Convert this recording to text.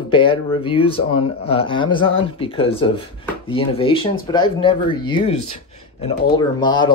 Bad reviews on Amazon because of the innovations, but I've never used an older model.